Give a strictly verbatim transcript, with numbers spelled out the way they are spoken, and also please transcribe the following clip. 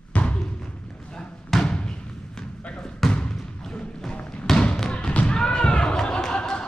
Back up.